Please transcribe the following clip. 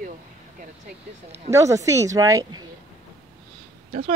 I gotta take this in the house. Those are seeds, right? Yeah. That's why.